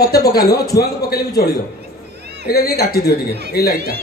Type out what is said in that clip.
ମତେ ପକାନୁ, ଛୁଆଙ୍କୁ ପକେଇଲେ ବି ଚଳିବ। ଏଇଟା ଟିକେ କାଟିଦିଅ ଟିକେ ଏଇ ଲାଇଟଟା।